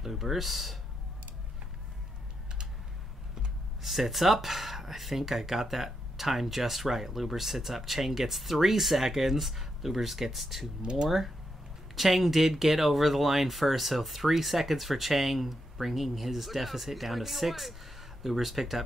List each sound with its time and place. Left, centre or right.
0.0 s speech: centre
3.8 s speech: centre
10.8 s speech: right
11.1 s speech: centre